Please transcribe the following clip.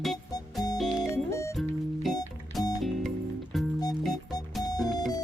응?